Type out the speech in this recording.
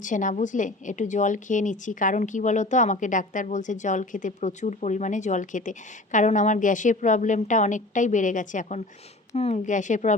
না বুঝলে, একটু জল খেয়ে নিচ্ছি। কারণ কি বলো তো, আমাকে ডাক্তার বলছে জল খেতে, প্রচুর পরিমাণে জল খেতে, কারণ আমার গ্যাসের প্রবলেমটা অনেকটাই বেড়ে গেছে এখন। গ্যাসের।